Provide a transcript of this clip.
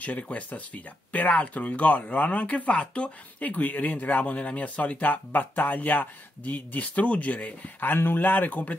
Questa sfida. Peraltro il gol lo hanno anche fatto e qui rientriamo nella mia solita battaglia di distruggere, annullare completamente.